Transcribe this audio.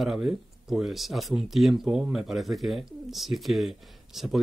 Árabe, pues hace un tiempo me parece que sí que se podía.